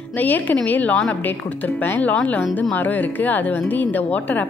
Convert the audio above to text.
நான் ஏற்கனவே லான் அப்டேட் கொடுத்துருப்பேன். லானில் வந்து மரம் இருக்குது. அது வந்து இந்த வாட்டர்.